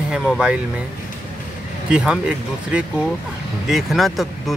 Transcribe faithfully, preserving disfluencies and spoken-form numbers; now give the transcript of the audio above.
हैं मोबाइल में कि हम एक दूसरे को देखना तक तो।